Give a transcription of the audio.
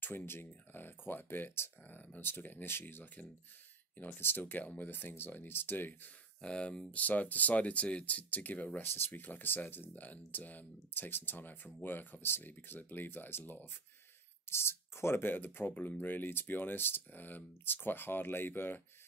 twinging quite a bit, and I'm still getting issues. I can, you know, I can still get on with the things that I need to do. So I've decided to give it a rest this week, like I said, and take some time out from work, obviously, because I believe that is a lot of, it's quite a bit of the problem, really, to be honest. It's quite hard labour.